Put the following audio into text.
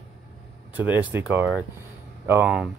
To the SD card.